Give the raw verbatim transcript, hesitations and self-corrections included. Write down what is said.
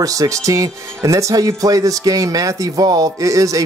sixteen. And that's how you play this game, Math Evolve. It is a